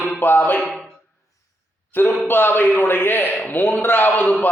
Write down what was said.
திருப்பாவை. திருப்பாவையினுடைய மூன்றாவது.